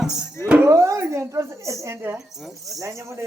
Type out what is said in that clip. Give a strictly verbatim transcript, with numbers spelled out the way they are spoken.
ఓ, ఎంత ఏంటి లంజముండ.